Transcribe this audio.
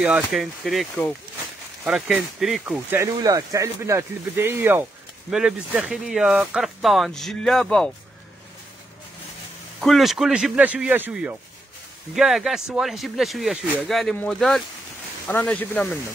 كاين تريكو، راه كاين تريكو تاع الولاد، تاع البنات، البدعية، ملابس داخلية، قرفطان، جلابه، كلش كلش جبنا شوية شوية، كاع الصوالح جبنا شوية شوية، كاع les modèles رانا جبنا منهم.